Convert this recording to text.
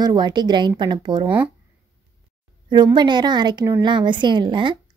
ஒரு வாட்டி கிரைண்ட் பண்ண போகிறோம். ரொம்ப நேரம் அரைக்கணும்லாம் அவசியம் இல்லை.